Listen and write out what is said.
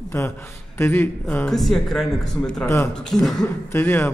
Да, късия край на късометражното кино. Да,